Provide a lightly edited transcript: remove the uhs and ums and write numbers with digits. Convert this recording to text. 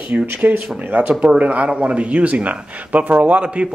Huge case for me. That's a burden. I don't want to be using that. But for a lot of people,